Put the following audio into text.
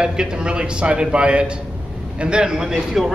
Get them really excited by it. And then when they feel